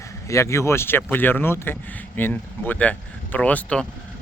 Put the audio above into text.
Як його ще полірнути, він буде просто.